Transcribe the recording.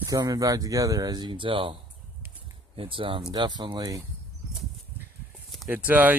Coming back together, as you can tell. It's definitely, it's